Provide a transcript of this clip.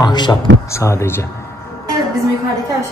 Ahşap sadece. Evet, bizim yukarıdaki ahşap.